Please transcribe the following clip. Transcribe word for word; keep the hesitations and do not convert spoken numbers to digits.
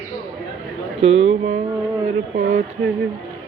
তোমার পথে।